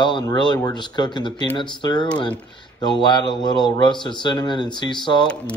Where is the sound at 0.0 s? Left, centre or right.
Centre.